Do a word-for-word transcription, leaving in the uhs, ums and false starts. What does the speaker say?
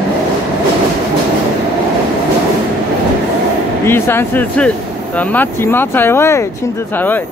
一三四次的麻吉猫彩绘，亲子彩绘。